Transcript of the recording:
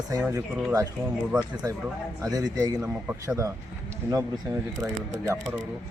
ಸಂಯೋಜಕರು ರಾಜ್ಕುಮಾರ್ ಮುರ್ಬಾತ್ರಿ ಸಾಹೇಬರು, ಅದೇ ರೀತಿಯಾಗಿ ನಮ್ಮ ಪಕ್ಷದ ಇನ್ನೊಬ್ಬರು ಸಂಯೋಜಕರಾಗಿರುವಂಥ ಜಾಫರ್ ಅವರು.